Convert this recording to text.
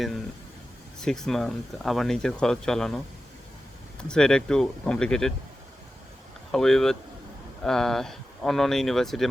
6 month আবার নিজের খরচ চালানো। সো এটা একটু কমপ্লিকেটেড। হাউএভার, অন্যান্য ইউনিভার্সিটি।